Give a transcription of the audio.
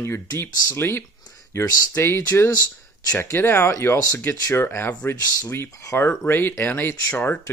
Your deep sleep, your stages, check it out. You also get your average sleep heart rate and a chart to